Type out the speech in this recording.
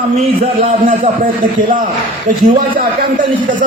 आम्ही जर लादण्याचा प्रयत्न केला तर जीवाच्या आकांतानिशी त्याचा.